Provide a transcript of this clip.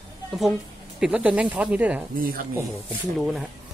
ลำโพงติดรถยนต์แมคอินทอชมีด้วยนะฮะ มีครับมี โอ้โหผมเพิ่งรู้นะฮะ